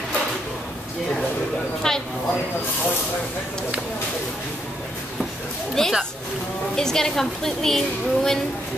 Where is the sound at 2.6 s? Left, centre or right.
Left.